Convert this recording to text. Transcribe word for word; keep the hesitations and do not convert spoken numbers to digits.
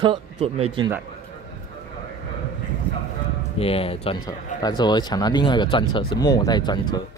车准备进来，耶，专车！但是我抢到另外一个专车，是末代专车。